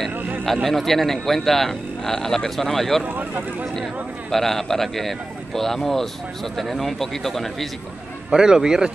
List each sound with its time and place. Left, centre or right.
0.7 s speech: centre
3.0 s speech: right
4.3 s speech: centre
8.3 s a man's voice: centre